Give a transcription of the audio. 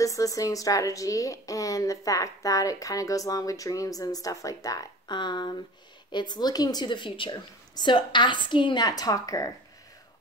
This listening strategy and the fact that it kind of goes along with dreams and stuff like that. It's looking to the future. So asking that talker,